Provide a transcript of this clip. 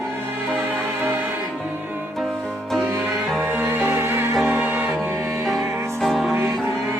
소리.